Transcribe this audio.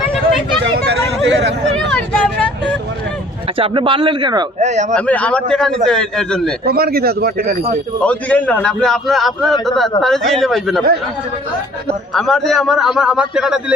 আচ্ছা, আপনি বানলেন কেন? আমি আমার টাকা নিচে এর জন্য। প্রমাণ কি তোমার টাকা নিছে? ও দিকে না, আপনি আপনার তারে দিয়ে পাইবেন। আমার যে আমার আমার আমার টাকাটা দিলে।